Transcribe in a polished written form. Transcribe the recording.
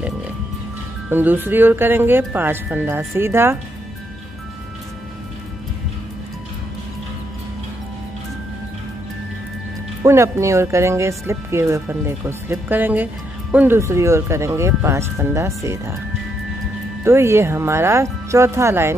लेंगे। उन दूसरी ओर करेंगे 5 फंदा सीधा, उन अपनी ओर करेंगे, स्लिप किए हुए फंदे को स्लिप करेंगे, उन दूसरी ओर करेंगे 5 फंदा सीधा। तो ये हमारा चौथा लाइन।